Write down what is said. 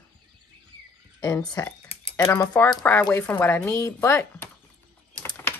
In tech. And I'm a far cry away from what I need, but